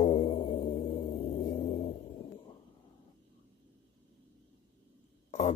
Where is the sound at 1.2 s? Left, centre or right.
Left.